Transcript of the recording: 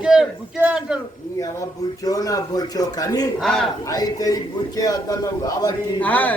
Bouquet అంటారు. నీ ఎవ బుచ్చో నా బొచ్చో కానీ అయితే ఈ బుచ్చే వద్దన్నావు కాబట్టి.